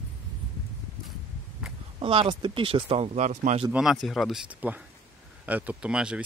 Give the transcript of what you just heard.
А зараз тепліше стало, зараз майже 12 градусів тепла. Тобто майже.